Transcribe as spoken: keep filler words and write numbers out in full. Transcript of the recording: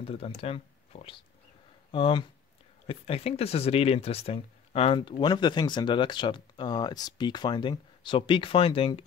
hundred ten false. Um, I, th I think this is really interesting. And one of the things in the lecture, uh, it's peak finding. So peak finding.